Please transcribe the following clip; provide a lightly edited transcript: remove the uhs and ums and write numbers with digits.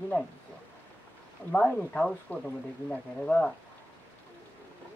ないんですよ。前に倒すこともできなければ。